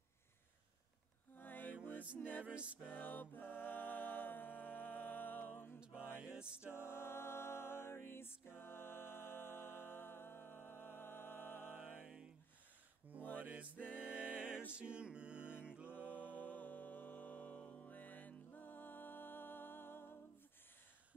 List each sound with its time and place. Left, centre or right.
1.3 s mantra: left
2.1 s music: left
2.4 s music: right
2.9 s music: left
6.1 s music: centre
6.7 s music: left
13.4 s music: right
15.9 s music: left